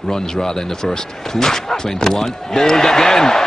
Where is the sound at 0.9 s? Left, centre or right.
Centre.